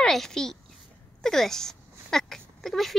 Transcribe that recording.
At my feet. Look at this. Look. Look at my feet.